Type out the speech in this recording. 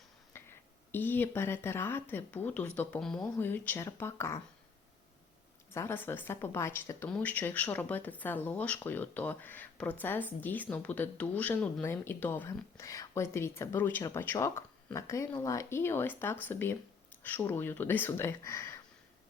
І перетирати буду з допомогою черпака. Зараз ви все побачите, тому що якщо робити це ложкою, то процес дійсно буде дуже нудним і довгим. Ось дивіться, беру черпачок, накинула і ось так собі шурую туди-сюди.